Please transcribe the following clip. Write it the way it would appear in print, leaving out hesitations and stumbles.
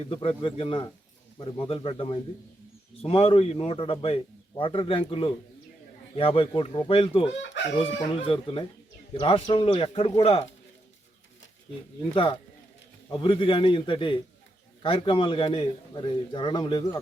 యుద్ధ ప్రాతిపదికన మరి మొదలు పెట్టడమైంది. సుమారు ఈ 170 వాటర్ ట్యాంకులు 50 కోట్ల రూపాయలతో ఈరోజు పనులు జరుగుతున్నాయి. ఈ రాష్ట్రంలో ఎక్కడ కూడా ఇంత అభివృద్ధి కానీ ఇంతటి కార్యక్రమాలు కానీ మరి జరగడం లేదు.